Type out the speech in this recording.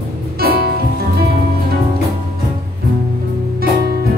(no speech)